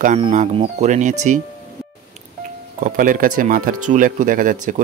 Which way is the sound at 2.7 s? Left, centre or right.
Right.